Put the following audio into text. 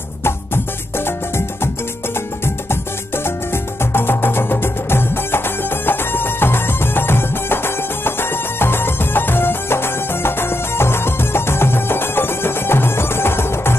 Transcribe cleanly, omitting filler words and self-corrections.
(no speech)